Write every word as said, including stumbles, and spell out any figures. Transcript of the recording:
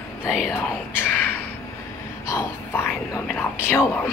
They don't. I'll find them and I'll kill them.